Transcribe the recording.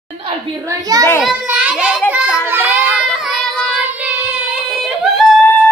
I'll be right ילד שמח!